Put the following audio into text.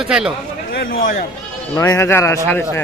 চাইলো? 9,000 আর সাড়ে।